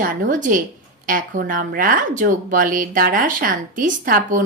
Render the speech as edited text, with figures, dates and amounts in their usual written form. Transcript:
জানো যে এখন আমরা যোগবলের দ্বারা শান্তি স্থাপন।